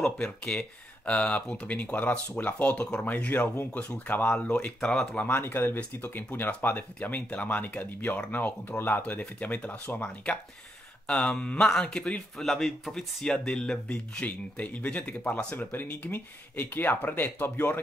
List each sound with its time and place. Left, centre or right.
0.0 s speech: centre
5.2 s speech: left